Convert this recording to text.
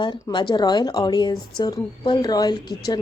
माझ्या royal ऑडियन्सचं Rupal royal kitchen.